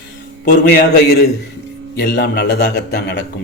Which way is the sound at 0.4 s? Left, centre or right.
Left.